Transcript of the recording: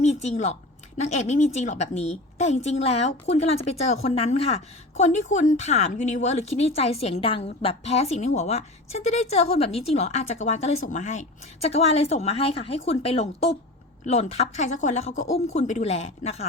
มีจริงหรอกนางเอกไม่มีจริงหรอกแบบนี้ แต่จริงๆแล้วคุณกำลังจะไปเจอคนนั้นค่ะ คนที่คุณถาม universe หรือคิดในใจเสียงดังแบบแพ้สิ่งในหัวว่า ฉันจะได้เจอคนแบบนี้จริงเหรออาจักรวาลก็เลยส่งมาให้ จักรวาลเลยส่งมาให้ค่ะ ให้คุณไปหลงตุบหล่นทับใครสักคนแล้วเขาก็อุ้มคุณไปดูแลนะคะ